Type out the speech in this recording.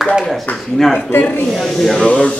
Asesinato de Rodolfo.